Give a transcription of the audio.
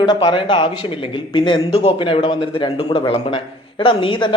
ഇവിടെ പറയേണ്ട ആവശ്യമില്ലെങ്കിൽ പിന്നെ എന്ത് കോപ്പിനാ ഇവിടെ വന്നിരുന്ന് രണ്ടും കൂടെ വിളമ്പണേ? എടാ നീ തന്നെ.